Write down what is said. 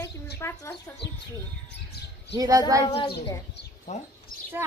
की मी 5 वाजता उठले. हिला जायचं. वाजल्या. हा?